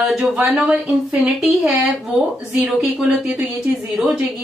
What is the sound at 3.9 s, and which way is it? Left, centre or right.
Speech, centre.